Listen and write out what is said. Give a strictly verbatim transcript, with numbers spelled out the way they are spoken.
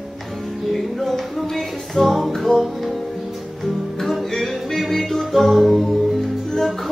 ยิ่งเราเรามีแค่สองคน คนอื่นไม่มีตัวตน แล้ว